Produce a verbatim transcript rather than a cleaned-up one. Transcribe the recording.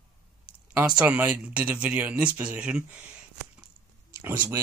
Last time I did a video in this position was with